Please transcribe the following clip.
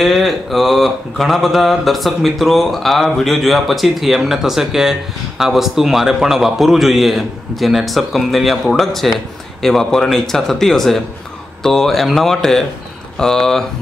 ઘણા બધા દર્શક મિત્રો આ વિડીયો જોયા પછીથી એમને થશે કે આ વસ્તુ મારે પણ વાપરવું જોઈએ, જે નેટસર્ફ કંપનીની આ પ્રોડક્ટ છે એ વાપરવાની ઈચ્છા થતી હશે, તો એમના માટે.